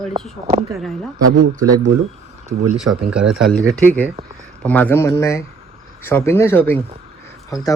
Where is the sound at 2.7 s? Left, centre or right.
Centre.